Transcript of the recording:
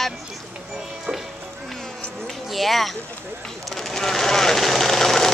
Yeah.